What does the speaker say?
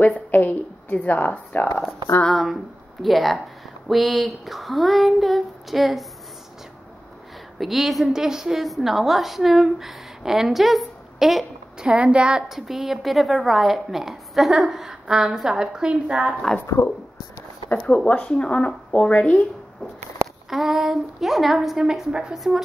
Was a disaster. Yeah, we kind of just were using dishes, not washing them, and just it turned out to be a bit of a riot mess. So I've cleaned that. I've put washing on already, and yeah, now I'm just gonna make some breakfast and watch.